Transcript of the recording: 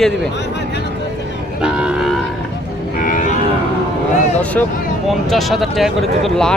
দিয়ে দিবেন। দর্শক, 50,000 টাকা করে যদি লাট।